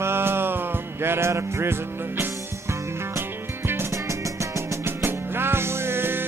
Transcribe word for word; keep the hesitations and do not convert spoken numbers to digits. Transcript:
Mom got out of prison. And I went.